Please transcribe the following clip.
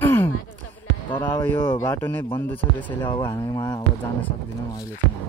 तर अब यो बाटो नै बन्द छ, त्यसैले अब हामी वहाँ अब जान सक्दैनौँ अहिले चाहिँ।